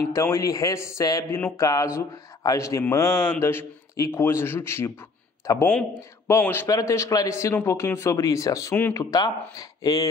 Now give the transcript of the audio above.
Então ele recebe, no caso, as demandas e coisas do tipo, tá bom? Bom, espero ter esclarecido um pouquinho sobre esse assunto, tá?